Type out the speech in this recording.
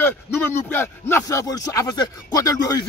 Nou menm nou prè, n ap fè revolisyon avanse kote l dwe rive.